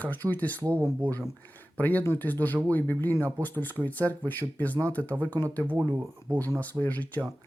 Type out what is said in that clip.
Харчуйтесь Словом Божим, приєднуйтесь до живої біблійної апостольської церкви, щоб пізнати та виконати волю Божу на своє життя.